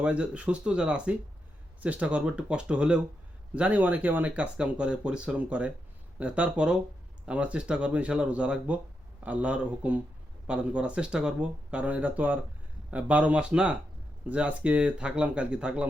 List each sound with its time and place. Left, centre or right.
0.0 s speech: centre